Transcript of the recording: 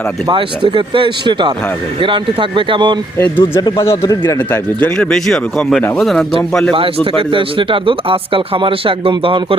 22 থেকে 23 লিটার। হ্যাঁ, গ্যারান্টি থাকবে কেমন? এই দুধ যেটুকু পাচ্ছে অতটুকু গ্যারান্টি থাকবে, 2 লিটার বেশি হবে, কমবে না, বুঝলো না? দম পারলে 22 থেকে 23 লিটার দুধ আজকাল খামার এসে একদম দহন করে।